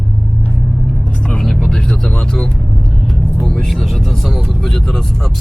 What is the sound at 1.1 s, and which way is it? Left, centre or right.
Vehicle, left.